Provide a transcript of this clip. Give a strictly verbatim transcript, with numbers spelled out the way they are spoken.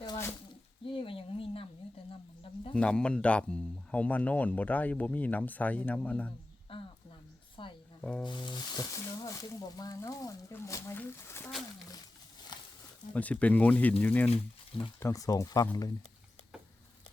แต่ว่ายี่มันยังมีน้ำอยู่แต่น้ำมันดำๆ น้ำมันดำเฮามานอนบ่ได้บ่มีน้ำใสน้ำอันนั้น อาบน้ำใส่นะ เออ แล้วเราจึงบ่มานอนจึงบ่มาอยู่ป้า มันสิเป็นโงนหินอยู่เนี่ยนี่นะทั้งสองฝั่งเลยนี่